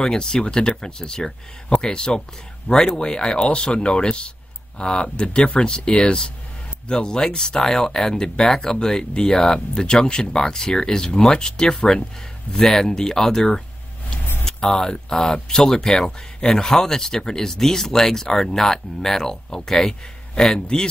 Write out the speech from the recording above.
And see what the difference is here. Okay, so right away I also notice the difference is the leg style and the back of the junction box here is much different than the other solar panel. And how that's different is these legs are not metal, okay? And these